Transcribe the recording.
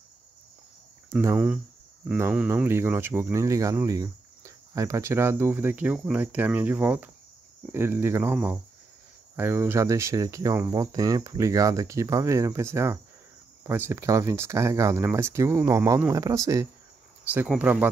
Não liga o notebook, nem ligar não liga. Aí para tirar a dúvida aqui, eu conectei a minha de volta, ele liga normal. Aí eu já deixei aqui, ó, um bom tempo ligado aqui para ver, né? Eu pensei, ah, pode ser porque ela vem descarregada, né? Mas que o normal não é para ser. Você compra